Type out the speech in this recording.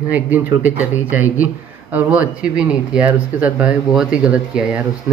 एक दिन छोड़ के चली जाएगी। और वो अच्छी भी नहीं थी यार, उसके साथ भाई बहुत ही गलत किया यार उसने।